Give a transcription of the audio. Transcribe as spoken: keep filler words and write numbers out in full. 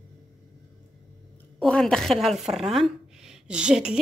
وغندخلها للفران. الجهد اللي.